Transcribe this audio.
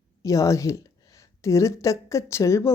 யாகில் திருத்தக்க செல்வ.